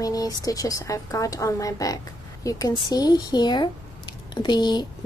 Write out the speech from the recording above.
Many stitches I've got on my back. You can see here the